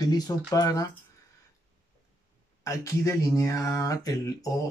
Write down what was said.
Utilizo para aquí delinear el ojo.